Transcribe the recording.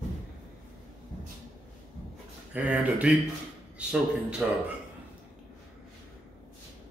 And a deep soaking tub.